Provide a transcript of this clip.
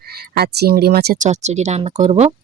আর চিংড়ি মাছের চচ্চড়ি রান্না করব।